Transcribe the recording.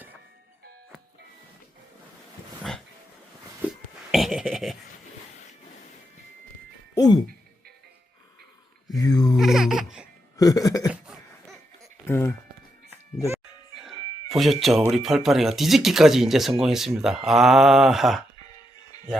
어유, 유. 이제 보셨죠? 우리 팔팔이가 뒤집기까지 이제 성공했습니다. 아하. 야.